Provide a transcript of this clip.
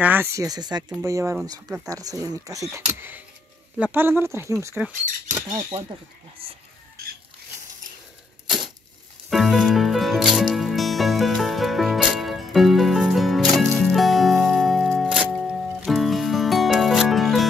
Gracias, exacto. Voy a llevar unos para plantarlos ahí en mi casita. La pala no la trajimos, creo. ¿Sabe cuánto que te?